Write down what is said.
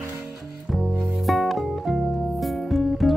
(no speech)